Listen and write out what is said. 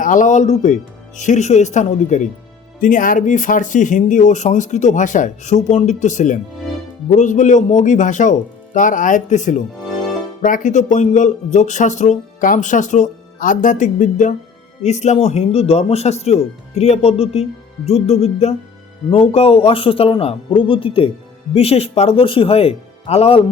আলাওল রূপে শীর্ষস্থান অধিকারী। তিনি আরবি, ফার্সি, হিন্দি ও সংস্কৃত ভাষায় সুপণ্ডিত ছিলেন। ব্রজবুলি ও মগী ভাষাও তার আয়ত্তে ছিল। প্রাকৃত পৈঙ্গল, যোগশাস্ত্র, কামশাস্ত্র, আধ্যাত্মিক বিদ্যা, ইসলাম ও হিন্দু ধর্মশাস্ত্রীয় ক্রিয়া পদ্ধতি, যুদ্ধবিদ্যা, নৌকা ও অশ্বচালনা প্রভৃতিতে বিশেষ পারদর্শী হয়ে আলাওল।